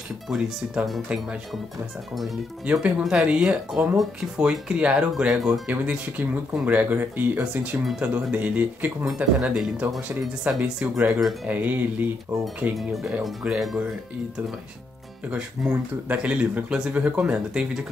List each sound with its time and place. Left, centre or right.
1.0 s speech: centre
2.6 s speech: centre
5.7 s speech: centre
9.0 s speech: centre
10.6 s speech: right
11.1 s speech: centre
11.4 s speech: right
12.7 s speech: centre
15.2 s speech: centre